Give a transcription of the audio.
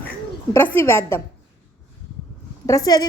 Dress వేద్దాం. Dress అది.